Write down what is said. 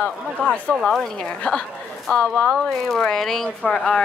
Oh my god, it's so loud in here. While we were waiting for our